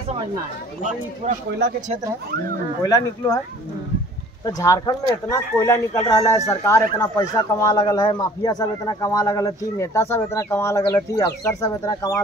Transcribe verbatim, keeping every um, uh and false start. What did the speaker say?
समझना है, ये पूरा कोयला के क्षेत्र है, कोयला निकलो है। तो झारखंड में इतना कोयला निकल रहा है, सरकार इतना पैसा कमा लगल है, माफिया सब इतना कमा लगल थी, नेता सब इतना कमा लगल थी, अफसर सब इतना कमा।